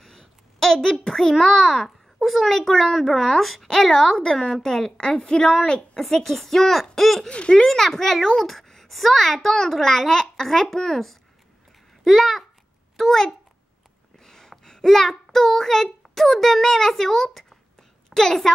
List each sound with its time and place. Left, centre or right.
0.0 s a sound: centre
1.4 s a child's voice: centre
3.3 s a child's voice: centre
3.6 s a child's voice: centre
7.2 s a woman's voice: left
7.6 s a child's voice: centre